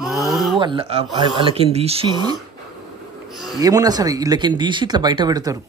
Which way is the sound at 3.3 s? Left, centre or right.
Centre.